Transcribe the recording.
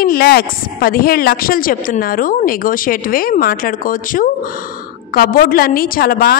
ల్యాక్స్, 17 లక్షలు చెప్తున్నారు. నెగోషియేట్ వే మాట్లాడుకోవచ్చు. కబోర్డ్లన్నీ చాలా బాగా.